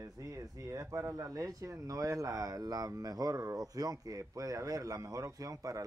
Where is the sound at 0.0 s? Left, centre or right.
Right.